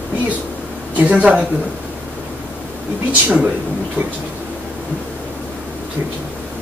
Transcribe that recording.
이 재생산했거든. 이 미치는 거예요, 무토 입장에서. 무토 입장에서.